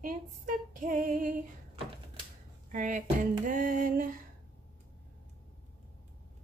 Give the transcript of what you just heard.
It's okay. All right, and then